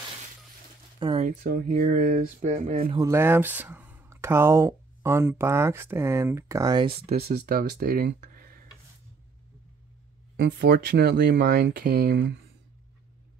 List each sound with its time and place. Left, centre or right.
0.9 s a sound: right
1.2 s speech: right
3.0 s speech: centre
7.0 s speech: right
10.3 s speech: right